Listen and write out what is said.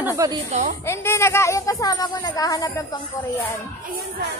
Ano ba dito? Hindi, yung kasama ko naghahanap ng pang-Korean. Ayun.